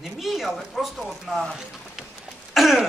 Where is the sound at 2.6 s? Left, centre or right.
Centre.